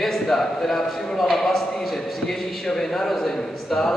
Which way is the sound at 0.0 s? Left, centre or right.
Centre.